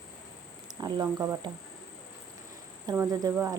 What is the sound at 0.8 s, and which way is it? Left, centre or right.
Speech, centre.